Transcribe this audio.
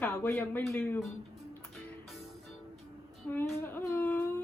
ขาวก็ยังไม่ลืม เออ